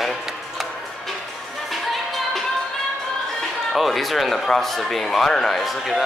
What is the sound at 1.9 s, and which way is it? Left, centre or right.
Music, centre.